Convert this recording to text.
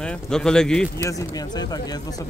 Do kolegi. Jest ich więcej, tak jest, do